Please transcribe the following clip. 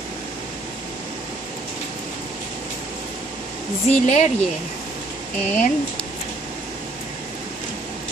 Zilerie and